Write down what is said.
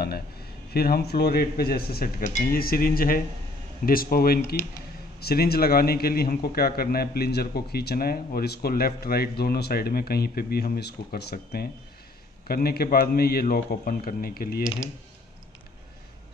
है। फिर हम फ्लो रेट पे जैसे सेट करते हैं। ये सिरिंज है डिस्पोवेन की। सिरिंज लगाने के लिए हमको क्या करना है, प्लिंजर को खींचना है और इसको लेफ़्ट राइट दोनों साइड में कहीं पे भी हम इसको कर सकते हैं। करने के बाद में ये लॉक ओपन करने के लिए है।